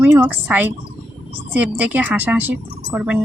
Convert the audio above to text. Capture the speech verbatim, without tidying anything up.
হোক, size shape দেখে হাসাহাসি করবেন।